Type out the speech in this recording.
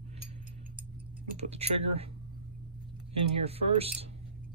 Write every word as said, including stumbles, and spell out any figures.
I'll put the trigger in here first.